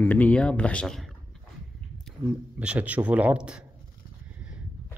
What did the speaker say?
مبنية بالحجر. باش تشوفوا العرض.